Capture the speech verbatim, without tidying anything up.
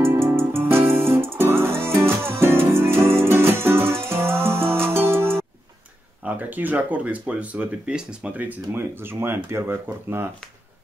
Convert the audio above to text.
А какие же аккорды используются в этой песне? Смотрите, мы зажимаем первый аккорд на